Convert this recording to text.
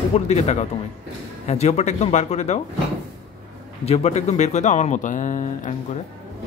উপরের দিকে তাকাও তুমি। হ্যাঁ, জিহ্বাটা একদম বার করে দাও, জিহ্বাটা একদম বের করে দাও আমার মতো। হ্যাঁ, এমন করে।